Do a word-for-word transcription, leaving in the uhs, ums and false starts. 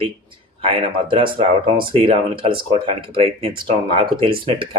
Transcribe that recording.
ఆయన మద్రాసు రావటం, శ్రీరాముని కలుసుకోవటానికి ప్రయత్నించడం నాకు తెలిసినట్టు.